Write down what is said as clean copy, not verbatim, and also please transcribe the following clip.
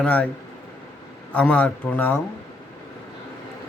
জানাই আমার প্রণাম।